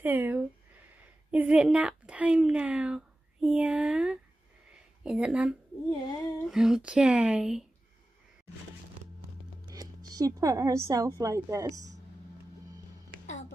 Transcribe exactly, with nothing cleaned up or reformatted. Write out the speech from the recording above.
Two. Is it nap time now? Yeah? Is it, Mum? Yeah. Okay. She put herself like this.